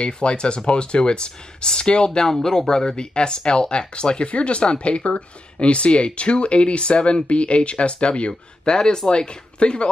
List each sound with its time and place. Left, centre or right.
0.0 s speech: left
8.3 s speech: left